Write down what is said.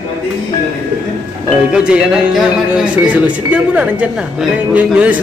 Oh, ikaw, Jay, ano yung resolution? Diyan muna, nandyan na. Ano yung New Year's.